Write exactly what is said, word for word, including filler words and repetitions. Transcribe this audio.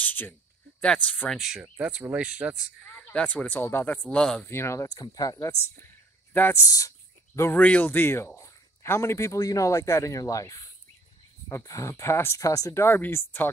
That's friendship. That's relationship. That's, that's what it's all about. That's love. You know, that's compa- That's, that's the real deal. How many people you know like that in your life? Uh, Past Pastor Darby's talked.